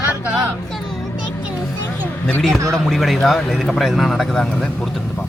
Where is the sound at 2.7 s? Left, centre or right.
Centre.